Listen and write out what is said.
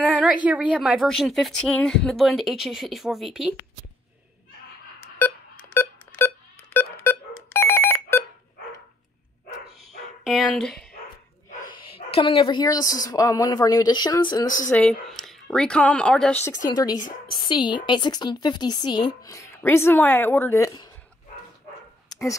And then right here we have my version 15 Midland HH54VP. And coming over here, this is one of our new additions, and this is a Recom R-1630C, 81650C. Reason why I ordered it is